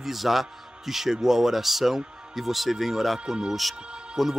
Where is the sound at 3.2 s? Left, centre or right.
Right.